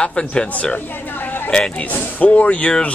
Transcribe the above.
Affenpinscher, and he's 4 years